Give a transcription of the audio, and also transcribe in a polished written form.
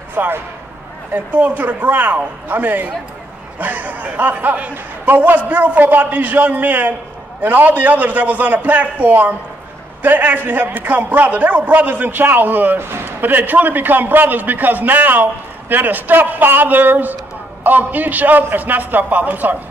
Sorry, and threw him to the ground. I mean, but what's beautiful about these young men and all the others that was on the platform, they actually have become brothers. They were brothers in childhood, but they truly become brothers because now they're the stepfathers of each other. It's not stepfather, I'm sorry.